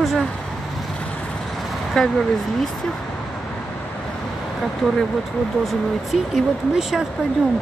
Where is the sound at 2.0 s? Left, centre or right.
Centre.